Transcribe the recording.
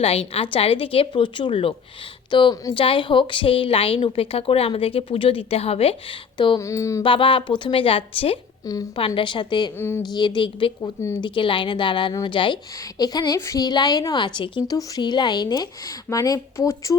Line আর চারিদিকে প্রচুর লোক। তো যাই হোক, সেই লাইন উপেক্ষা করে আমাদেরকে পুজো দিতে হবে। তো বাবা প্রথমে যাচ্ছে, পান্ডার সাথে গিয়ে দেখবে কোন দিকে লাইনে দাঁড়ানো যায়। এখানে ফ্রি লাইনও আছে, কিন্তু ফ্রি লাইনে মানে প্রচুর।